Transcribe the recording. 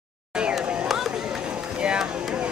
Yeah.